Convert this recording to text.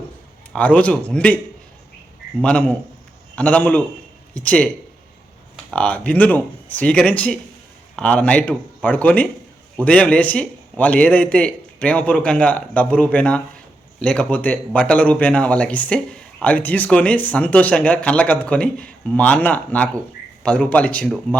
ఆ రోజు ఉండి మనము అన్నదమ్ములు ఇచ్చే ఆ విందును స్వీకరించి ఆ నైటు పడుకొని ఉదయం లేచి వాళ్ళు ఏదైతే ప్రేమపూర్వకంగా డబ్బు రూపేణా లేకపోతే బట్టల రూపేణా వాళ్ళకి ఇస్తే అవి తీసుకొని సంతోషంగా కళ్ళకద్దుకొని మా అన్న నాకు 10 రూపాయలు ఇచ్చిండు.